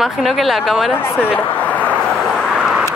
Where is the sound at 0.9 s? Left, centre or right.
Left.